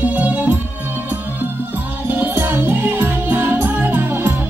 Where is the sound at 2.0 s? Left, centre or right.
Right.